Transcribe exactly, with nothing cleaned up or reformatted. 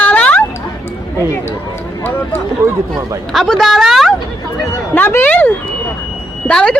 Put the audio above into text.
দাঁড়াও। ওই যে তোমার ভাই। আবু দাঁড়াও, নাবিল দাঁড়াইতে।